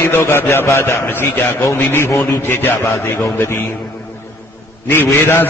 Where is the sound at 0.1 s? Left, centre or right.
Left.